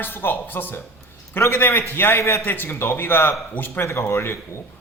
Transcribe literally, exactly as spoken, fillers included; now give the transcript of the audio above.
수가 없었어요. 그렇게 되면 디브한테 지금 너비가 오십 퍼센트가 걸려있고.